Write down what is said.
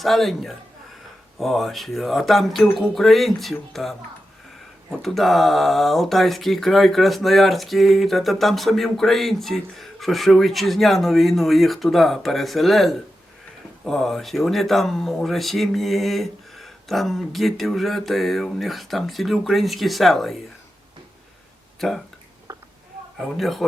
Населення. Ось, а там кілька українців там. От туди Алтайський край, Красноярський, та там самі українці, що ще у вітчизняну війну їх туди переселили. Ось, і вони там вже сім'ї, там діти вже, та у них там цілі українські села є. Так. А у них.